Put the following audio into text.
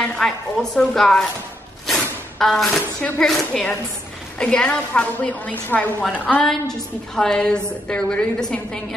And I also got two pairs of pants. Again, I'll probably only try one on just because they're literally the same thing.